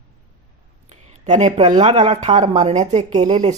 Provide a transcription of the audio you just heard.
त्याने प्रल्हादाला ठार मारण्याचे केलेले.